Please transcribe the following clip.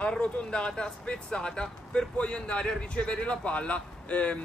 Arrotondata, spezzata, per poi andare a ricevere la palla.